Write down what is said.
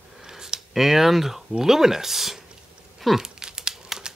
And Luminous.